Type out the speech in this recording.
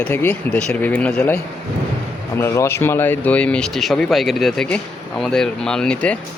থাকি দেশের বিভিন্ন জেলায়। আমরা রসমালাই, দই, মিষ্টি সবই পাইকারি দিয়ে থাকি। আমাদের মাল নিতে।